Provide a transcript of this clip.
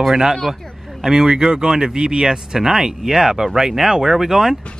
We're not going. I mean, we're going to VBS tonight, yeah, but right now, where are we going?